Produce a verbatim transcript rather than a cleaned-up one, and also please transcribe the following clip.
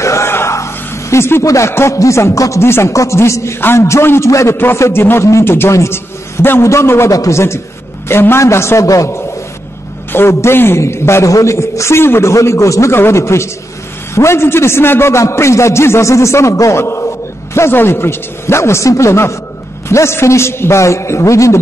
It's people that cut this and cut this and cut this and join it where the prophet did not mean to join it. Then we don't know what they're presenting. A man that saw God, ordained by the Holy, filled with the Holy Ghost, look at what he preached. Went into the synagogue and preached that Jesus is the Son of God. That's all he preached. That was simple enough. Let's finish by reading the